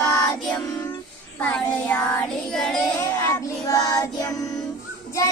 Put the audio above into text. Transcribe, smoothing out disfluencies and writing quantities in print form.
പടയാളികളെ അഭിവാദ്യം.